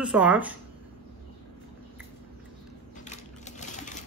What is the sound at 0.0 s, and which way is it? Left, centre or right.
Speech, centre.